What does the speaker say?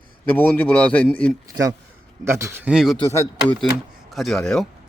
근데 뭔지 몰라서 그냥 놔두더니 이것도 보였더니 가져가래요.